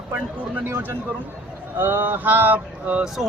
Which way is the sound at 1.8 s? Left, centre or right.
Right.